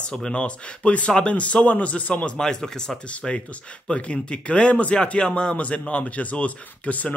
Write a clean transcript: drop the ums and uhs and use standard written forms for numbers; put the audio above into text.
Sobre nós. Por isso, abençoa-nos e somos mais do que satisfeitos, porque em Ti cremos e a Ti amamos, em nome de Jesus. Que o Senhor